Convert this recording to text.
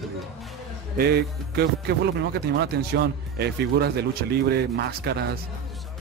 ¿Qué fue lo primero que te llamó la atención? Figuras de lucha libre, máscaras.